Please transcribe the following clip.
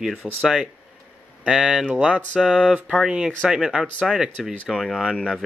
Beautiful sight. And lots of partying excitement outside activities going on.